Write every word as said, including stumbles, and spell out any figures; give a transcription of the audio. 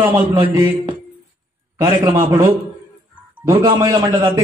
ಮಲ್ಪನೊಂಜಿ ಕಾರ್ಯಕ್ರಮ ಆಪುಡು. ದುರ್ಗಾ ಮಹಿಳಾ ಮಂಡಲದ ಅಧ್ಯಕ್ಷ.